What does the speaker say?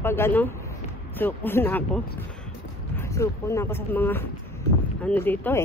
Pag ano, suko na ako. Suko na ako sa mga ano dito eh.